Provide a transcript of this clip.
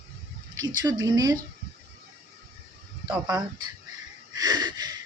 কিছু দিনের তফাৎ।